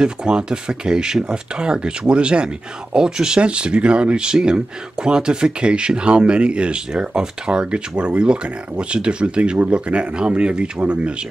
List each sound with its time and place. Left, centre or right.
0.0 s speech: centre